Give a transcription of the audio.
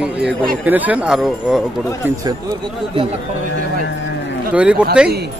গরু কিনেছেন, আরো গরু কিনছেন। তৈরি করতেই।